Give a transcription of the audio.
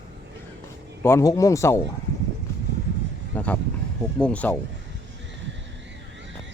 ตอน6 โมงเช้า นะครับ6 โมงเช้า